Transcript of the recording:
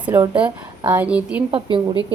ബസ്സിലോട്ട് അനിയത്തിയും പപ്പിയും കൂടി.